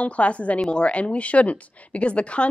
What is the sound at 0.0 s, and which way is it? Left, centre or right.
A woman's voice, left.